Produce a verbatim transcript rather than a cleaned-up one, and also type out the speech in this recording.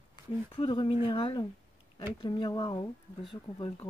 Une poudre minérale avec le miroir en haut. Bien sûr qu'on voit le grand.